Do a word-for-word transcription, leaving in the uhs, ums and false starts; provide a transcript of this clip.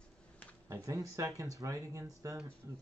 I think second's right against them.